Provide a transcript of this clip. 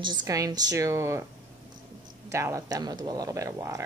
I'm just going to dollop them with a little bit of water.